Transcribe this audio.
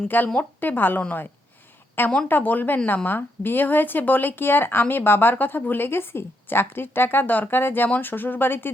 দিনকাল মোটে ভালো নয়। এমনটা বলবেন না মা, বিয়ে হয়েছে বলে কি আর আমি বাবার কথা ভুলে গেছি? চাকরির টাকা দরকারে যেমন শ্বশুরবাড়িতে।